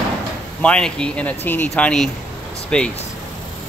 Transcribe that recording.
Meineke in a teeny tiny space.